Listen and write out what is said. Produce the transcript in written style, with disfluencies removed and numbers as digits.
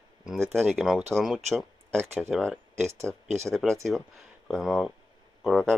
Un detalle que me ha gustado mucho es que al llevar esta pieza de plástico podemos colocar.